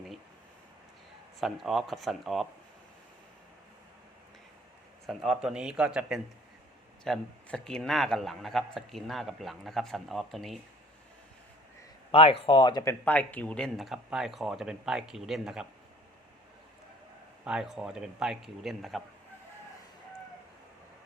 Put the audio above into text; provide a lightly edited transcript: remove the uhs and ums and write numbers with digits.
นี้ Sun Off ครับ Sun Off Sun Off ตัวนี้ก็จะเป็น จะสกรีนหน้ากับหลังนะครับ สกรีนหน้ากับหลังนะครับ Sun Off ตัวนี้ ป้ายคอจะเป็นป้าย Gildan นะครับ ป้ายคอจะเป็นป้าย Gildan นะครับ ป้ายคอจะเป็นป้าย Gildan นะครับ